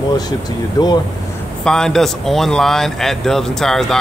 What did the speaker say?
Oil shipped to your door. Find us online at dubsandtires.